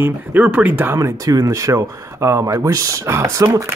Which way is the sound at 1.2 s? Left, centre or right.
Right.